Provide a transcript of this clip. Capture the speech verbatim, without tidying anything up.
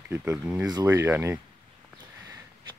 Какие-то не злые они.